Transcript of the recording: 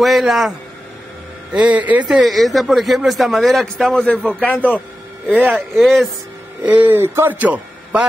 Por ejemplo, esta madera que estamos enfocando es corcho.